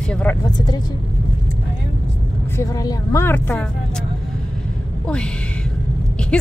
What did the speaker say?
Февраля, 23 февраля, марта. Ой.